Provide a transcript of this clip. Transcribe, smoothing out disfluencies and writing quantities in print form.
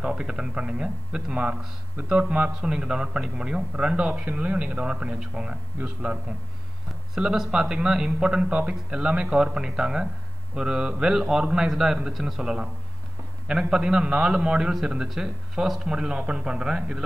Topic attend பண்ணீங்க with marks. Without மார்க்ஸும் நீங்கள் download பண்ணிக்க முடியும். ரெண்டு ஆப்ஷன்லையும் நீங்கள் டவுன்லோட் பண்ணி வச்சுக்கோங்க, யூஸ்ஃபுல்லாக இருக்கும். சிலபஸ் பார்த்தீங்கன்னா இம்பார்ட்டன்ட் டாபிக்ஸ் எல்லாமே கவர் பண்ணிட்டாங்க. ஒரு வெல் ஆர்கனைஸ்டாக இருந்துச்சுன்னு சொல்லலாம். எனக்கு பார்த்தீங்கன்னா 4 மாடியூல்ஸ் இருந்துச்சு. ஃபர்ஸ்ட் மாடியூல் நான் ஓப்பன் பண்ணுறேன். இதில்